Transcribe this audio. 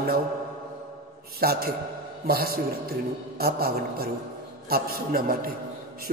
સાથે મહાશિવરાત્રિનું આ પાવન પર્વ આપ સૌના માટે.